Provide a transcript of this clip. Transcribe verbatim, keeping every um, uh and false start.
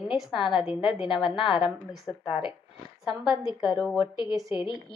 ಎಣ್ಣೆ ಸ್ನಾನದಿಂದ ದಿನವನ್ನು ಆರಂಭಿಸುತ್ತಾರೆ. ಸಂಬಂಧಿಕರು ಒಟ್ಟಿಗೆ ಸೇರಿ.